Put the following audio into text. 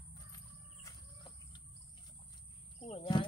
Cua ở nhà.